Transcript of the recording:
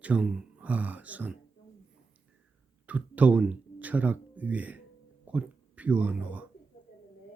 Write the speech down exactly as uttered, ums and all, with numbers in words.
정하선. 두터운 철학 위에 꽃 피워놓아.